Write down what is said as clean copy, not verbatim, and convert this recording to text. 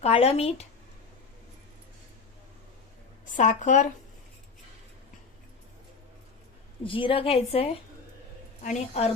काळं मीठ, साखर, जिरं घ्यायचं आहे आणि.